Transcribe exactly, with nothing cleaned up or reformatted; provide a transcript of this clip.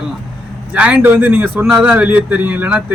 Joint வந்து நீங்கள் சொன்னால் தான் வெளியே தெரியும், இல்லைன்னா.